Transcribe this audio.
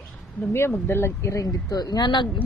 Lumiya magdalag iring dito. Nga nag.